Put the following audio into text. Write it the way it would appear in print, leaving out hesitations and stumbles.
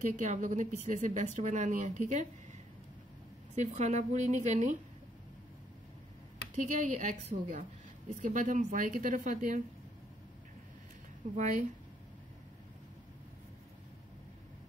कि आप लोगों ने पिछले से बेस्ट बनानी है, ठीक है, सिर्फ खाना पूरी नहीं करनी, ठीक है। ये एक्स हो गया। इसके बाद हम वाई की तरफ आते हैं। वाई।